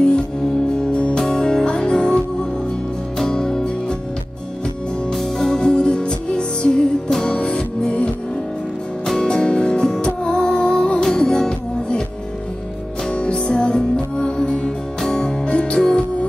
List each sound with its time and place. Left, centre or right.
1.1 s music: centre
5.1 s music: centre
5.6 s music: left
9.2 s music: centre
13.1 s music: left